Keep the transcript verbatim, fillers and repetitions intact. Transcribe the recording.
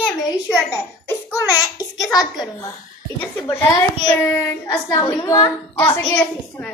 ये मेरी शर्ट है, इसको मैं इसके साथ करूंगा। इधर से बटन इसके फ्रेंड, अस्सलाम वालेकुम। जैसे कि।